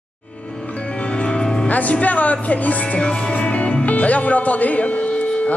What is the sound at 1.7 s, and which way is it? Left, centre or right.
A man's voice, left.